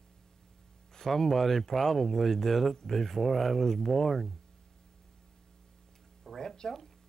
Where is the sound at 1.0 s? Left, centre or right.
Centre.